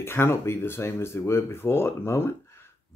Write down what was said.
They cannot be the same as they were before at the moment.